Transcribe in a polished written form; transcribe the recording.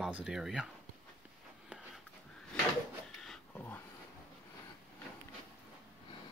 Closet area. Oh.